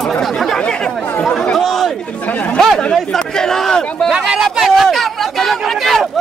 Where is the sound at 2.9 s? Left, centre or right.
Centre.